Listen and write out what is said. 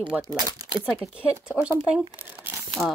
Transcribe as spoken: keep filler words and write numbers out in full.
What, like, it's like a kit or something. Uh,